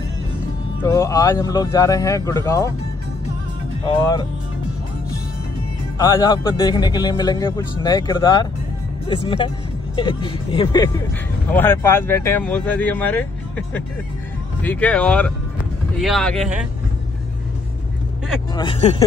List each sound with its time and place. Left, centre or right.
0.8 s a man's voice: centre
3.8 s a man's voice: centre
5.9 s a man's voice: centre
18.5 s a man's voice: centre